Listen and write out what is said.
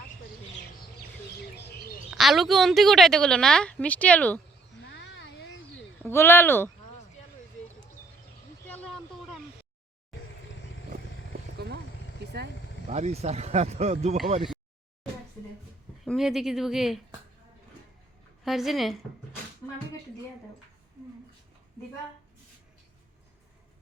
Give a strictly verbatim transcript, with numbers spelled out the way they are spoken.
আলু কি অন্তি গোটাইতে গেলো না? মিষ্টি আলু, গোলা আলু। বাড়ি সারা তো দুবা বাড়ি। মেহেদি কি দিব কে হারজিনে? মামিকে একটু দিয়া দাও, দিবা।